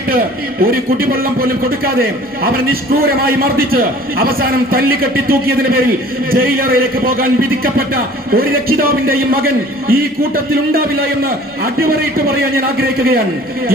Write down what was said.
ഒരു കുടിവെള്ളം പോലും കൊടുക്കാതെ അവരെ നിഷ്ക്രൂരമായി മർദ്ദിച്ച് അവസാനം തല്ലിക്കെട്ടി തൂക്കിയതിന് പേരിൽ ജയിലറയിലേക്ക് പോകാൻ വിധിക്കപ്പെട്ട ഒരു രക്ഷിതാവിന്റെയും മകൻ ഈ കൂട്ടത്തിൽ ഉണ്ടാവില്ല എന്ന് അടിവരയിട്ട് പറയാൻ ഞാൻ ആഗ്രഹിക്കുകയാണ്.